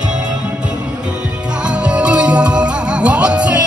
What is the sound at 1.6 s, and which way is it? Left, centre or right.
Music, centre.